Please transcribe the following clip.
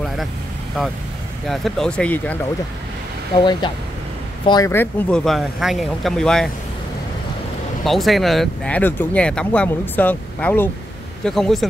Lại đây. Rồi, giờ thích đổi xe gì thì anh đổi cho. Đâu quan trọng. Ford Everest cũng vừa về 2013. Mẫu xe này đã được chủ nhà tắm qua một nước sơn, báo luôn, chứ không có sơn.